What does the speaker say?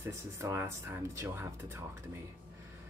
This is the last time that you'll have to talk to me.